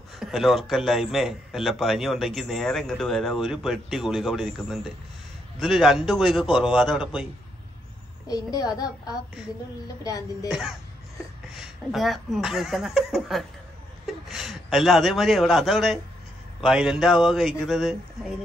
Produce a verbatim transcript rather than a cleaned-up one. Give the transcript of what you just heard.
വല്ല ഉറക്കല്ലായ്മേ വല്ല പനി ഉണ്ടെങ്കിൽ നേരെ ഇങ്ങോട്ട് വരാം. ഒരു പെട്ടി ഗുളിക അവിടെ ഇരിക്കുന്നുണ്ട്. ഇതിൽ രണ്ട് ഗുളിക കുറവാ. അതവിടെ പോയി? എന്റെ അത് ആ ഇതിന്റെ ഉള്ളിലെ ഭ്രാന്തിന്റെ. അല്ല, അതേമാതിരി എവിടെ അതവിടെ വയലന്റ് ആവാ കഴിക്കുന്നത്.